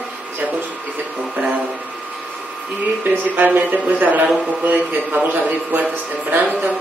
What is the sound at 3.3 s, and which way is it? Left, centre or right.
A woman's voice, right.